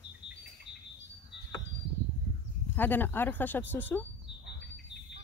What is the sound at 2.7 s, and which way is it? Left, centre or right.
Speech, centre.